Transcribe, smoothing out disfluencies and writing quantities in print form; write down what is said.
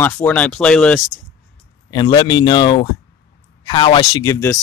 My Fortnite playlist and let me know how I should give this.